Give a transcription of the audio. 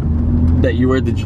That you were the